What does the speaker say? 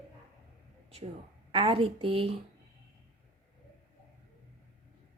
જો આ રીતે.